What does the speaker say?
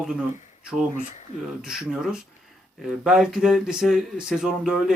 Olduğunu çoğumuz düşünüyoruz. Belki de lise sezonunda öyle.